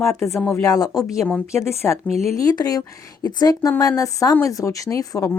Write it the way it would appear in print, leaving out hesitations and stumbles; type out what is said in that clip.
Замовляла об'ємом 50 мл, і це, як на мене, самий зручний формат.